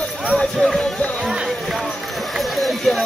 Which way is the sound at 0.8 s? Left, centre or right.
Centre.